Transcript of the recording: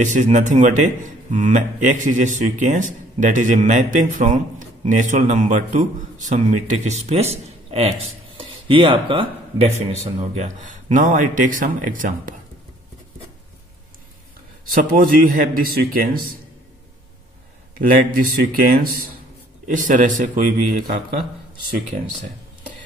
This is nothing but a X is a sequence that is a mapping from natural number to some metric space X. ये आपका definition हो गया। Now I take some example. Suppose you have this sequence, let this sequence, इस तरह से कोई भी एक आपका सीक्वेंस है।